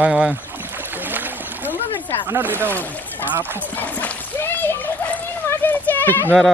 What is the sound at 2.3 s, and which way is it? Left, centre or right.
Speech, right.